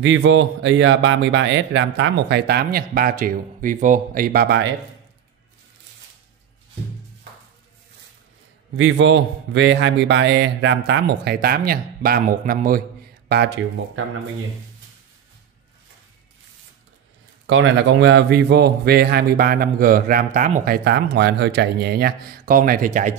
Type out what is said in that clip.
Vivo i33s RAM 8 128 nha, 3 triệu Vivo i33s. Vivo V23e RAM 8 128 nha, 3150, 3 triệu 150 nghìn. Con này là con Vivo V23 5G RAM 8 128, ngoài anh hơi trầy nhẹ nha. Con này thì chạy.